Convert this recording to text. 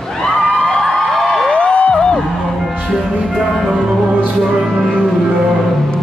Cherry down the roads, you're a new love.